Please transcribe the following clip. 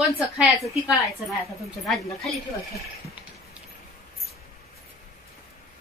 कोणचं खायचं ती कळायचं नाही आता तुमच्या दाजीला. खाली ठेवायचं.